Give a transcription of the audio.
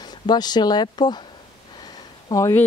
Baš je lepo. Ovi.